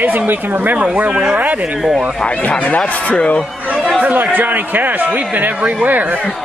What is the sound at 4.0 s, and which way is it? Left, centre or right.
Speech, right.